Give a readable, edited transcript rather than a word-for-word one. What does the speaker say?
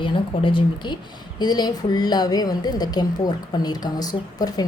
கொடை ஜிமிக்கி. இதுலேயும் ஃபுல்லாகவே வந்து இந்த கெம்பு ஒர்க் பண்ணியிருக்காங்க. சூப்பர்.